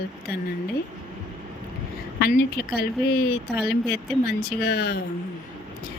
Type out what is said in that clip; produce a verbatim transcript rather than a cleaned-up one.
కలుపుతానండి. అన్నిట్లు కలిపి తాలింపు వేస్తే మంచిగా.